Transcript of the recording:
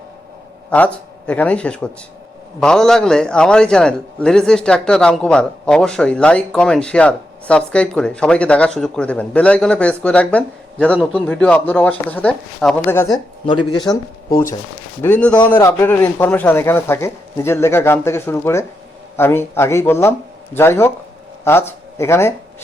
আজ এখানেই শেষ করছি। ভালো লাগলে আমার এই channel lyricist actor Ramkumar অবশ্যই like, comment, share, subscribe করে সবাইকে দেখার সুযোগ করে দেবেন। বেল আইকনে প্রেস করে রাখবেন, যাতে নতুন ভিডিও আপলোড হওয়ার সাথে সাথে আপনাদের কাছে নোটিফিকেশান পৌঁছায়। বিভিন্ন ধরনের আপডেটেড ইনফরমেশান এখানে থাকে, নিজের লেখা গান থেকে শুরু করে, আমি আগেই বললাম। যাই হোক, আজ এখানে।